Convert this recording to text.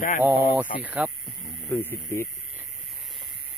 พอสิครับ เพิ่งสิติด